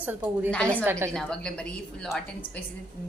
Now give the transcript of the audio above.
ಸ್ವಲ್ಪ ಉರಿಯೋಕೆಲ್ಲ ಸ್ಟಾರ್ಟ್ ನಾನೇ ನೋಡಿದ್ದೀನಿ ಆಗುತ್ತೆ. ಅವಾಗಲೇ ಬರೀ full hot and spicy.